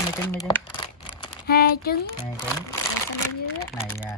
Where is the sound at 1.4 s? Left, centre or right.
Left.